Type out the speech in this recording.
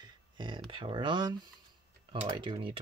And power it on. Oh, I do need to